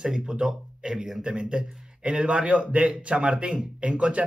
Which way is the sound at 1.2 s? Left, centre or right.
Right.